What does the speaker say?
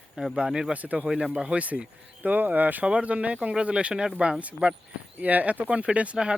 বা নির্বাচিত হইলাম বা হয়েছি। তো সবার জন্য congratulation advance, but এত কনফিডেন্স রাখার।